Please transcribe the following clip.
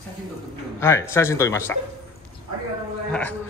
はい、写真撮りました。ありがとうございます。